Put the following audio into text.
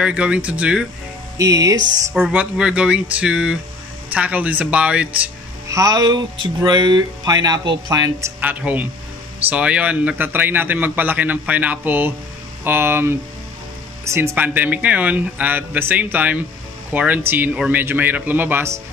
We're going to do is, or what we're going to tackle is about how to grow pineapple plant at home. So ayun, nagtatry natin magpalaki ng pineapple since pandemic ngayon, at the same time quarantine or medyo mahirap lumabas.